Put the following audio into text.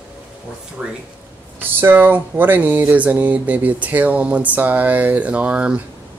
Or three. So what I need is I need maybe a tail on one side, an arm.